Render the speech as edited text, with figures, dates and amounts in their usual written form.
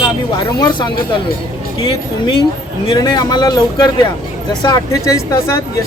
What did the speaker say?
आम्ही वारंवार सांगत आलो आहे की तुम्ही निर्णय आम्हाला लवकर द्या. जसा 48 तासात.